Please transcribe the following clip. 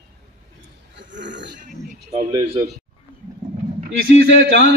काबिल इज़्ज़त। इसी से जान।